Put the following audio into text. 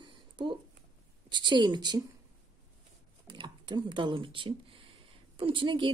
Bu çiçeğim için yaptım, dalım için. Bunun içine geri.